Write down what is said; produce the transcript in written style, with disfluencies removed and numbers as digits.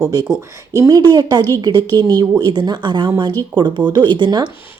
ಇಮಿಡಿಯೇಟಾಗಿ ಗಿಡಕ್ಕೆ ನೀವು ಇದನ್ನು ಆರಾಮಾಗಿ ಕೊಡ್ಬೋದು. ಇದನ್ನು.